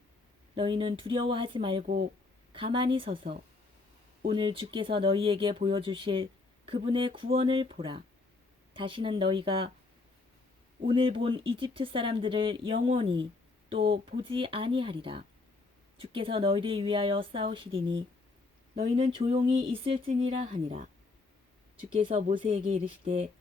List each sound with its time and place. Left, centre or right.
0.5 s speech: right
10.8 s a woman's voice: right